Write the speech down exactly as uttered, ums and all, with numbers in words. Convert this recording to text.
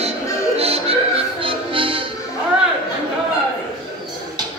All right, one time.